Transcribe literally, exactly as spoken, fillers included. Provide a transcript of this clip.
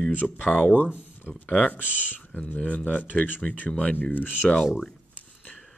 Use a power of X, and then that takes me to my new salary.